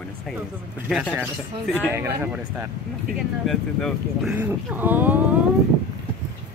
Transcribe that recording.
Buenos Aires. Gracias. Gracias por estar. Gracias a vos. Oh.